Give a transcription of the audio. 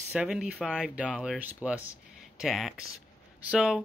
$75 plus tax. So,